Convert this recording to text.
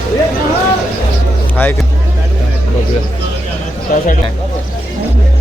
हाय, बघूया त्यासाठी.